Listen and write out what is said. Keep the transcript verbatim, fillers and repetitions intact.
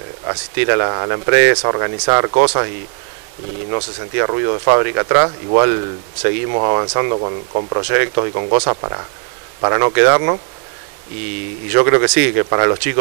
Asistir a la, a la empresa, organizar cosas y, y no se sentía ruido de fábrica atrás. Igual seguimos avanzando con, con proyectos y con cosas para, para no quedarnos. Y, y yo creo que sí, que para los chicos.